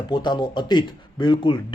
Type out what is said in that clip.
પોતાનો અતીત બિલકુલ.